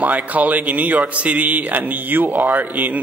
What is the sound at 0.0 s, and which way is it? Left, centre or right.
A man's voice, right.